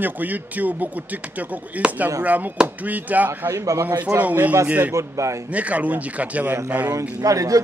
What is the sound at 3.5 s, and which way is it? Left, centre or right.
Speech, right.